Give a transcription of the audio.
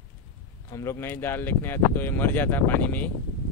हम लोग नहीं दाल देखने आते तो ये मर जाता पानी में ही।